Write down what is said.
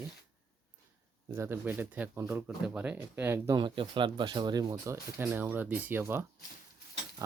যাতে বেডের থেকে কন্ট্রোল করতে পারে। একদম একটা ফ্ল্যাট বাসাবাড়ির মতো। এখানে আমরা দিছি আবার।